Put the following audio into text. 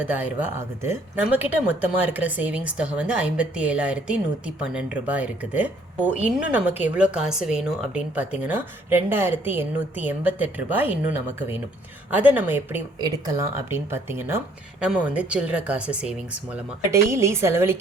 60,000 ரூபாய் ஆகுது. நம்மக்கிட்ட மொத்தமாக இருக்கிற சேவிங்ஸ் தொகை வந்து 57,112 ரூபாய் இருக்குது. இன்னும் நமக்கு எவ்வளோ காசு வேணும் அப்படின்னு பார்த்தீங்கன்னா 2,888 ரூபாய் இன்னும் நமக்கு வேணும். அதை நம்ம எப்படி எடுக்கலாம் அப்படின்னு பார்த்தீங்கன்னா நம்ம வந்து சில்லற காசு சேவிங்ஸ் மூலமாக டெய்லி செலவழிக்க.